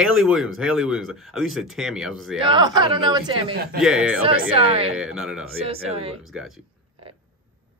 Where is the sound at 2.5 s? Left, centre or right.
Centre.